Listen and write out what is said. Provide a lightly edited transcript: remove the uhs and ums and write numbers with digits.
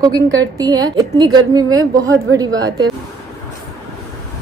Cooking करती हैं इतनी गर्मी में, बहुत बड़ी बात है।